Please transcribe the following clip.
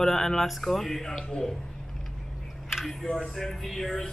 And Lasco. If you are 70 years.